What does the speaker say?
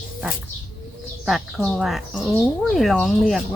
ตัดคอว่าโอ้ยร้องเรียก